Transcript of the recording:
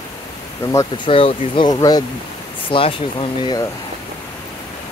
They mark the trail with these little red slashes on the